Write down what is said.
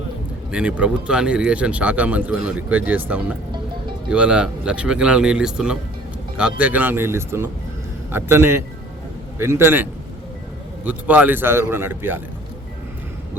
నేను ఈ ప్రభుత్వాన్ని, ఇరిగేషన్ శాఖ మంత్రి రిక్వెస్ట్ చేస్తూ ఉన్నా. ఇవాళ లక్ష్మీ కెనాల్ నీళ్ళు ఇస్తున్నాం, కాకతీయ కెనాల్ నీళ్ళు ఇస్తున్నాం. అట్లనే వెంటనే గుత్ప అలీ సాగర్ కూడా నడిపించాలి.